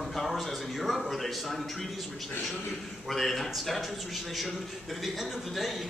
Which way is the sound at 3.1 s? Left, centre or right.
Centre.